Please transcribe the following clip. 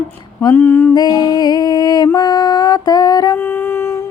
Vande Mataram.